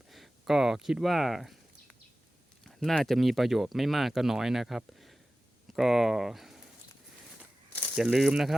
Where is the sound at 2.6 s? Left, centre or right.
Centre.